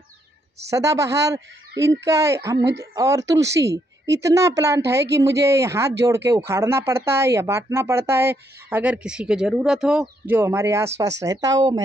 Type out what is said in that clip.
सदाबहार, इनका हम और तुलसी, इतना प्लांट है कि मुझे हाथ जोड़ के उखाड़ना पड़ता है या बांटना पड़ता है। अगर किसी को ज़रूरत हो, जो हमारे आसपास रहता हो, मैं।